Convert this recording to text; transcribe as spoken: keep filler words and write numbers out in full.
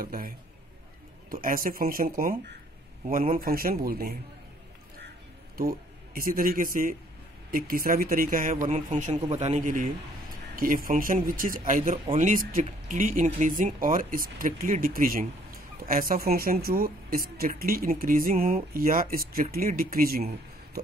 करता है। तो ऐसे फंक्शन को हम one one function बोलते हैं। तो इसी तरीके से एक तीसरा भी तरीका है one one function को बताने के लिए कि a function which is either only strictly increasing or strictly decreasing। तो ऐसा फंक्शन जो स्ट्रिक्टली इंक्रीजिंग हो या स्ट्रिक्टली डिक्रीजिंग हो। तो।